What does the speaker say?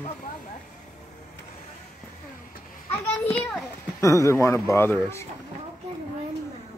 I can hear it. They want to bother us.